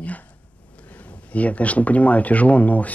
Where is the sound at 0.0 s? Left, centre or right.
Left.